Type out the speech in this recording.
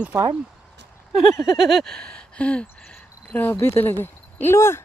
Farm. Grabe talaga. Ilwa.